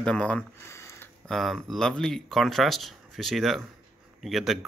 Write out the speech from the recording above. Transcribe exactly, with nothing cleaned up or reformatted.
Them on. Um, lovely contrast. If you see that, you get the